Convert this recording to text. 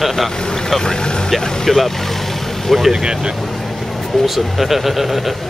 Recovery. Yeah, good luck. Wicked. Again, awesome.